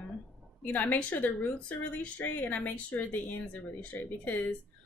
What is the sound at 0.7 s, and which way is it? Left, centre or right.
Speech, left.